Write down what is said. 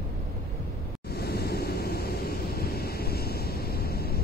(no speech)